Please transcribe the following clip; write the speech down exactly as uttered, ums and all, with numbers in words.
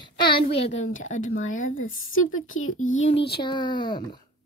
And we are going to admire the super cute Unicharm.